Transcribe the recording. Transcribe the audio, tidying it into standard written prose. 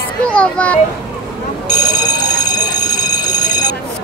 School over.